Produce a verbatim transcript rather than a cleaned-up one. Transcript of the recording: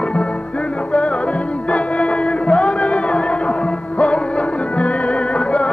Dilberim, dilberim, kallı dilberim.